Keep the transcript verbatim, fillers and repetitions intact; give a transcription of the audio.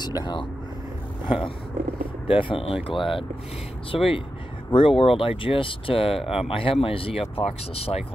Now. Definitely glad. So we, real world, I just, uh, um, I have my Z-Epoxycycline.